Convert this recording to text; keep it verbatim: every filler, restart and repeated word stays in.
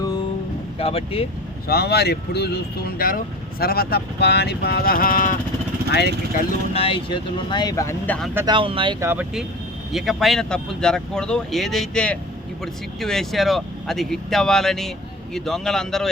కాబట్టి స్వామివారు ఎప్పుడూ చూస్తూ ఉంటారు. సర్వతపాని పాద, ఆయనకి కళ్ళు ఉన్నాయి, చేతులు ఉన్నాయి, అంద అంతటా ఉన్నాయి. కాబట్టి ఇకపైన తప్పులు జరగకూడదు. ఏదైతే ఇప్పుడు సిట్టు వేశారో అది హిట్ అవ్వాలని ఈ దొంగలందరూ.